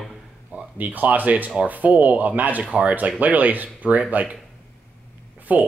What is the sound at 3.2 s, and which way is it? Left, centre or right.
Speech, right.